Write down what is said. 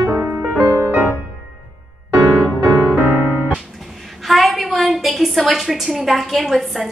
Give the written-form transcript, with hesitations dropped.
Hi everyone, thank you so much for tuning back in with Sun.